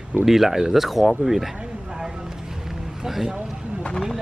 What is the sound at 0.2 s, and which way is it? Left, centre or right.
Speech, centre.